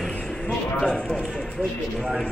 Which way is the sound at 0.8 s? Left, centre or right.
Centre.